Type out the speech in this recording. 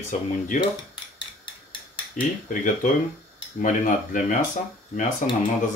В мундирах и приготовим маринад для мяса. Мясо нам надо.